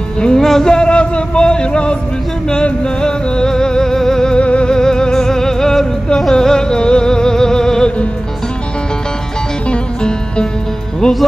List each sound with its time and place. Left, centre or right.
0.2 s a sound: centre
3.0 s music: centre
4.4 s music: left
9.7 s music: left